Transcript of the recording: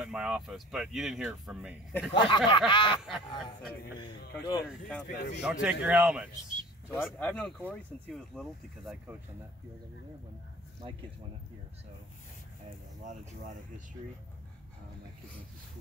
In my office, but you didn't hear it from me. So, Coach better count those. Don't take your helmets. So I've known Corey since he was little because I coached on that field over there when my kids went up here. So I have a lot of Dorado history. My kids went to school.